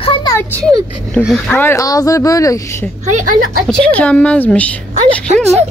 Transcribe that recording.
Anne açık. Dur bak. Hayır, ağızları böyle şey. Hayır anne açık. Tükenmezmiş. Anne Çıkıyor mu?